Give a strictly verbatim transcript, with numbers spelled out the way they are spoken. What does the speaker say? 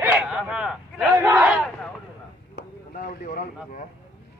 ரெண்டாவது ஒரு ஆள்.